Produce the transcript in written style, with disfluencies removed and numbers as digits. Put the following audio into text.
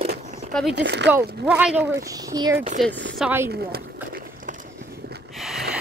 Let me just go right over here to the sidewalk.